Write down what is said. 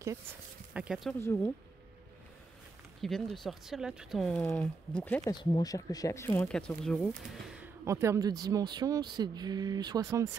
À 14 € qui viennent de sortir là, tout en bouclette. Elles sont moins chères que chez Action, hein, 14 €. En termes de dimension, c'est du 67.